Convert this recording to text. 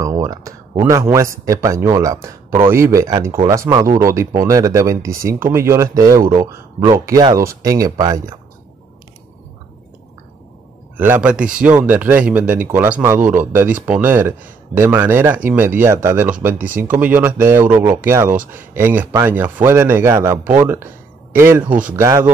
Hora. Una juez española prohíbe a Nicolás Maduro disponer de 25 millones de euros bloqueados en España. La petición del régimen de Nicolás Maduro de disponer de manera inmediata de los 25 millones de euros bloqueados en España fue denegada por el juzgado.